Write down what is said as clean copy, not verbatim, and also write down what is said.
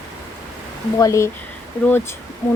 বলে রোজ।